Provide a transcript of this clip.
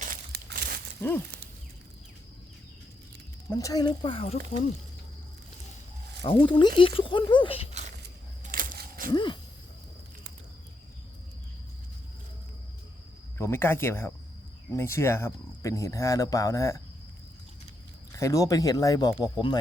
มันใช่หรือเปล่าทุกคน เอาตรงนี้อีกทุกคนดู ผมไม่กล้าเก็บครับ ไม่เชื่อครับ เป็นเห็ดห้าหรือเปล่านะฮะ ใครรู้ว่าเป็นเห็ดอะไรบอกผมหน่อย